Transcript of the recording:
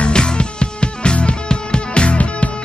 (no speech)